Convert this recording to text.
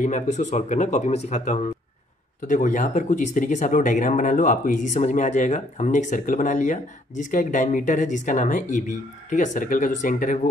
मैं आपको इसको सॉल्व करना कॉपी में सिखाता हूँ। तो देखो यहाँ पर कुछ इस तरीके से आप लोग डायग्राम बना लो, आपको इजी समझ में आ जाएगा। हमने एक सर्कल बना लिया जिसका एक डायमीटर है जिसका नाम है AB, ठीक है। सर्कल का जो सेंटर है वो